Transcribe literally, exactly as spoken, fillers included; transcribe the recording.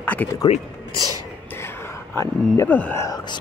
I did the great. I never.